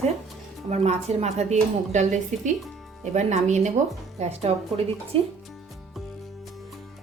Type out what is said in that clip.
আমার মাছের মাথা দিয়ে মুগ ডাল রেসিপি। এবার নামিয়ে নেব, গ্যাসটা অফ করে দিচ্ছি।